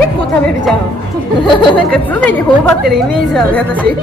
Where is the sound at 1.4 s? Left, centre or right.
Centre.